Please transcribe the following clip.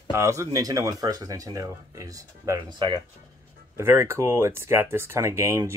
Let's do the Nintendo one first, because Nintendo is better than Sega. They're very cool. It's got this kind of Game